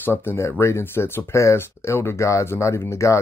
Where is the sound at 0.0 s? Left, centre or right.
Left.